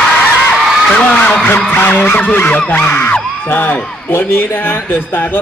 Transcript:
เพราะว่าคนไทยต้องช่วยเหลือกัน ใช่ วันนี้นะฮะเดอะสตาร์ก็